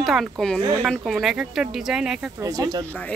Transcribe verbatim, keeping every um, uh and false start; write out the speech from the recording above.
Uncommon uncommon, এক একটা design এক এক রকম।